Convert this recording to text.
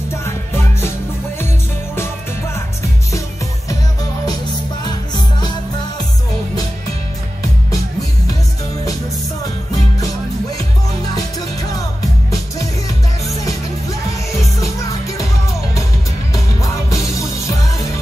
Dock, watching the waves roll off the rocks. She'll forever hold a spot inside my soul. We'd blister in the sun. We couldn't wait for night to come to hit that sand and play some rock and roll. While we were trying.